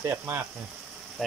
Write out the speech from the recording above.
แซ่บมากนะ